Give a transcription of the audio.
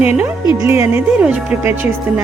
నేను ఇడ్లీ అనేది ఈరోజు ప్రిపేర్ చేస్తున్నాను.